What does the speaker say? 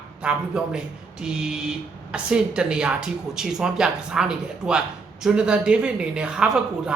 ဒါဘယ်လိုပြောမလဲဒီအဆင့်တနေရာအထိကိုခြေစွမ်းပြကစားနေတဲ့အတွက် Jonathan David အနေနဲ့ Harvard ကို